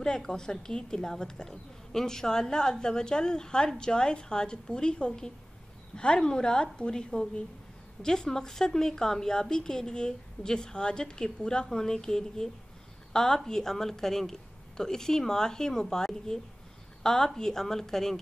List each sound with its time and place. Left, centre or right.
0.0 s a woman's voice: centre